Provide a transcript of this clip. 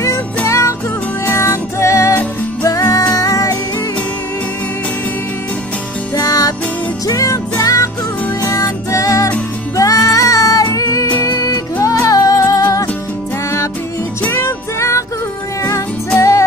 Cintaku yang terbaik, tapi cintaku yang terbaik, oh, tapi cintaku yang.